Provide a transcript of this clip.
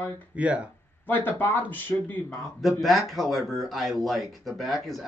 Like. Yeah. Like the bottom should be mountain. The back, however, I like. The back is